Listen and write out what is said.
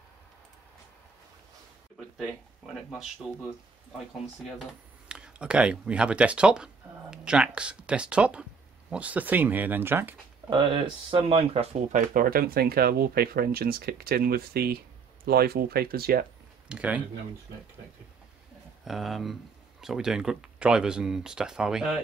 It would be when it mushed all the icons together. Okay, we have a desktop. Jack's desktop. What's the theme here then, Jack? It's some Minecraft wallpaper. I don't think Wallpaper Engine's kicked in with the live wallpapers yet. Okay. There's no internet connected. So what we're doing, drivers and stuff, are we?